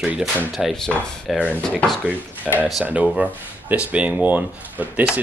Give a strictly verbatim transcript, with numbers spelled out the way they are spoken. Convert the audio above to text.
Three different types of air intake scoop uh, sent over, this being one, but this is.